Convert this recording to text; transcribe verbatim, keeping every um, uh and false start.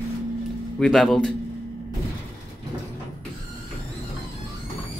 We leveled.